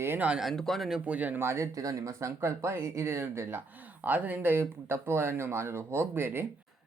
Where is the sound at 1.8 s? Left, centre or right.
Right.